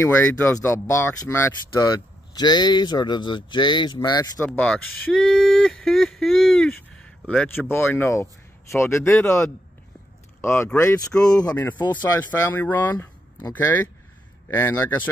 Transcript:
Anyway, does the box match the J's or does the J's match the box? Sheesh. Let your boy know. So they did a grade school, I mean a full-size family run, okay? And like I said,